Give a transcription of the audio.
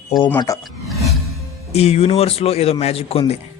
ఓమట. ఈ యూనివర్స్లో ఏదో మ్యాజిక్ ఉంది.